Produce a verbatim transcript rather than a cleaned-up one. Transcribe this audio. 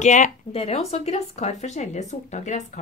Der er også gresskar, forskjellige sorter gresskar.